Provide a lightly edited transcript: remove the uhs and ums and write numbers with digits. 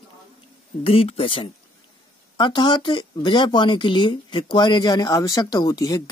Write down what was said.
Grid patient, अर्थात विजय पाने के लिए रिक्वायर यानी आवश्यकता होती है।